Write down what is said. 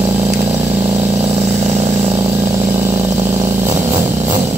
(no speech)